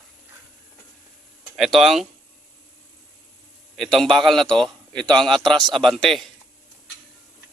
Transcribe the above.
Itong bakal na to, ito ang atras abante.